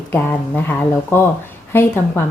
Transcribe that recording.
กันนะคะ แล้วก็ให้ทำความ